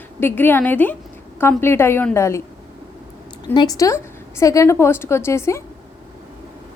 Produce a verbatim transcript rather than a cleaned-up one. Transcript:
Degree అనేది complete అయి ఉండాలి. నెక్స్ట్ సెకండ్ పోస్ట్కి వచ్చేసి.